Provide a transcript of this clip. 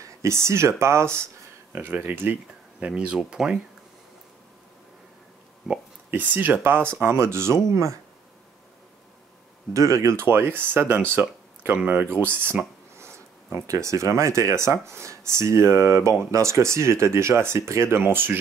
Et si je passe, je vais régler la mise au point. Bon. Et si je passe en mode zoom, 2,3x, ça donne ça comme grossissement. Donc, c'est vraiment intéressant. Si, bon, dans ce cas-ci, j'étais déjà assez près de mon sujet.